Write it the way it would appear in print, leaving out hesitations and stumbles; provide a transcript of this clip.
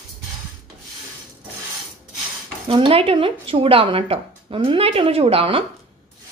നന്നായിട്ടൊന്ന് ചൂടാവണം കേട്ടോ, നന്നായിട്ടൊന്ന് ചൂടാവണം.